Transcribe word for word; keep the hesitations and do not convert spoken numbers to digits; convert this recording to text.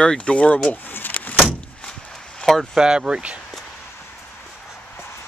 Very durable, hard fabric.